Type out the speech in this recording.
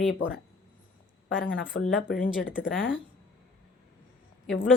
போகிறேன். பாருங்கள், நான் ஃபுல்லாக பிழிஞ்சு எடுத்துக்கிறேன். எவ்வளோ.